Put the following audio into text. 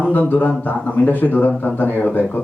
ನಮ್ದೊಂದು ದುರಂತ, ನಮ್ಮ ಇಂಡಸ್ಟ್ರಿ ದುರಂತ ಅಂತಾನೆ ಹೇಳ್ಬೇಕು.